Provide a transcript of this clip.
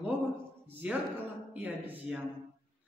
Зеркало и обезьяна.